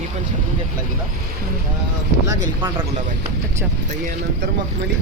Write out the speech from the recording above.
ही पण छाटून घेतला गुलाब. लागेल, पांढरा गुलाब आहे. आता हे नंतर मखमली.